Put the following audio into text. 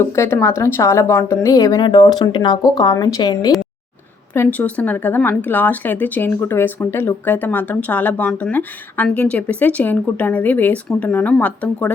Look అయితే మాత్రం చాలా బాగుంటుంది. ఏవైనా డౌట్స్ ఉంటే నాకు కామెంట్ చేయండి. ఫ్రెండ్స్ చూస్తున్నారు కదా, మనకి లాస్ట్లో అయితే చైన్ కుట్టు వేసుకుంటే లుక్ అయితే మాత్రం చాలా బాగుంటుంది. అందుకని చెప్పేసి చైన్ కుట్టు అనేది వేసుకుంటున్నాను. మొత్తం కూడా.